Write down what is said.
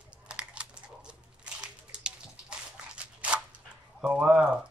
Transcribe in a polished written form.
Oh wow.